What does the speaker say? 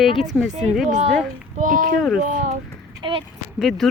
Gitmesin diye biz de ekiyoruz. Evet. Ve.